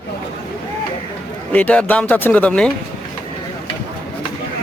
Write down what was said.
এটার দাম চাচ্ছেন কত আপনি?